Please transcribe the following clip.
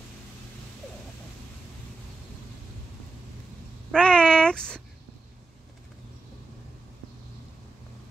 Rex.